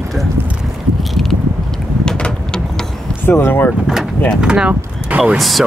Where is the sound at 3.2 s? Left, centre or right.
Left.